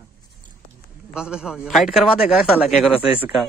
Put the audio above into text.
बस बस हो गया। फाइट करवा देगा साला क्या करो से इसका।